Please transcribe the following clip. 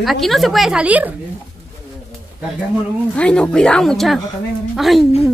Aquí no se puede salir. Ay, no, cuidado, mucha. Ay, no.